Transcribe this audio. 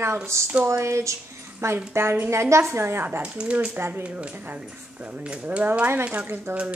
Out of storage. My battery, no, definitely not battery. If it was battery, it would have. Why am I talking to?